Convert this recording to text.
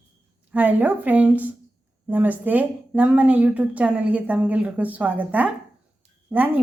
Hello friends, ನಮಸ್ತೆ. ನಮ್ಮನೆ YouTube ಚಾನಲ್ಗೆ ತಮಗೆಲ್ರಿಗೂ ಸ್ವಾಗತ. ನಾನು.